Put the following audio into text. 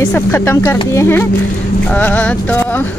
ये सब ख़त्म कर दिए हैं। तो।